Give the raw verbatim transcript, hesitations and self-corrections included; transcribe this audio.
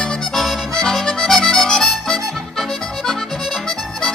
(no speech)